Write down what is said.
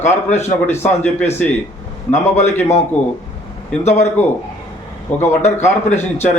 Corporation ఒకటి ఇస్తామని చెప్పేసి నమ్మబలికి మాకు ఇంతవరకు ఒక వడ్డర్ కార్పొరేషన్ ఇచ్చారు.